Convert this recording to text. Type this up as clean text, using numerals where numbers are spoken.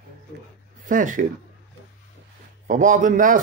فاشل. فبعض الناس.